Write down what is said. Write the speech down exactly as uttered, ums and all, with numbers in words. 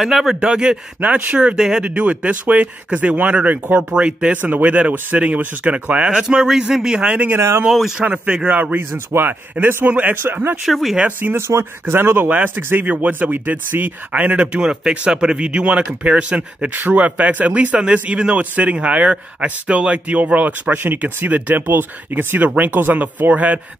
I never dug it. Not sure if they had to do it this way because they wanted to incorporate this, and the way that it was sitting, it was just gonna clash. That's my reason behind it, and I'm always trying to figure out reasons why. And this one, actually, I'm not sure if we have seen this one because I know the last Xavier Woods that we did see, I ended up doing a fix-up, but if you do want a comparison, the True F X, at least on this, even though it's sitting higher, I still like the overall expression. You can see the dimples, you can see the wrinkles on the forehead.